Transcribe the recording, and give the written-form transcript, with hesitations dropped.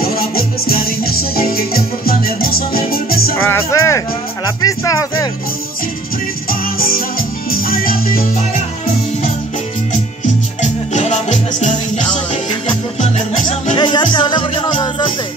Ahora vuelves cariñosa y aquella flor tan hermosa me vuelves a regalar. José, a la pista, José. Como siempre pasa, allá te pagaron mal. Y ahora vuelves cariñosa y aquella flor tan hermosa me Ya te hablé porque no contestaste.